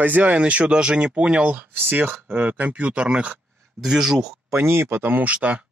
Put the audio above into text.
Хозяин еще даже не понял всех компьютерных движух по ней, потому что